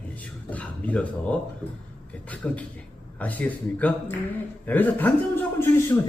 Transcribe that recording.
이런 식으로 다 밀어서 이렇게 탁 끊기게. 아시겠습니까? 네. 네, 그래서 당점을 조금 줄이시면.